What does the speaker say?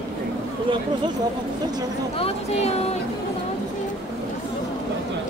여기 앞으로 서주, 앞으로 서주. 나와주세요. 이쪽으로 나와주세요.